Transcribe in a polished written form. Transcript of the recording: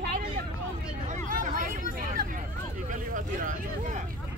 ¿Y qué le iba a tirar?